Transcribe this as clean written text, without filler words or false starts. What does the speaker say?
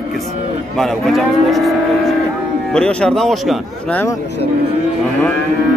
Mana bu qachamiz bosh qismi ko'rinishi. 1 yoshardan oshgan, shundaymi? Aha.